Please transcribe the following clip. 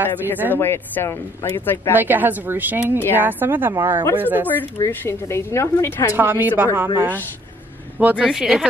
Because of the way it's sewn. Like it's like baggy. Like it has ruching? Yeah. Yeah, some of them are. What is with the word ruching today? Do you know how many times Tommy Bahama. Well, it's